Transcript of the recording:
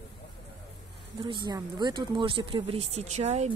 Друзья, вы тут можете приобрести чай.